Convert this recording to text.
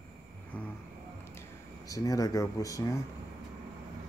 Nah, sini ada gabusnya.